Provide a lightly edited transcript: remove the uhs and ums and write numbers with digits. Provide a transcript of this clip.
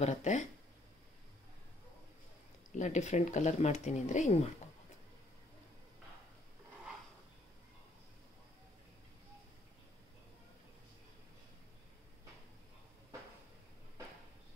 ಬರುತ್ತೆ. ಇಲ್ಲ different colour ಮಾಡ್ತೀನಿ ಅಂದರೆ ಹಿಂಗೆ ಮಾಡ್ಕೋಬೋದು.